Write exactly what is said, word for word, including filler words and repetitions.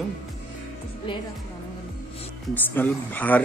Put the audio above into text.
Smell ಭಾರಿ.